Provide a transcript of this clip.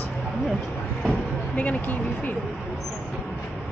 Yeah. They're gonna give you free.